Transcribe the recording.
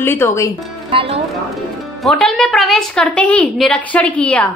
हो गई। Hello. Hotel में प्रवेश करते ही निरीक्षण किया।